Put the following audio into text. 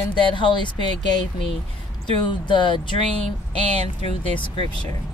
That Holy Spirit gave me through the dream and through this scripture.